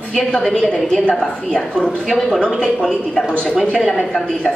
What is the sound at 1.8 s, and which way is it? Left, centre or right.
Speech, centre.